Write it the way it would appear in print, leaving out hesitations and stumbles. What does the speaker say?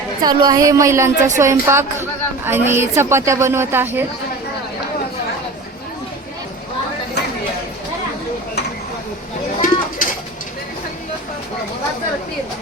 चालू आहे महिलांचा स्वयंपाक आणि चपात्या बनवत आहेत.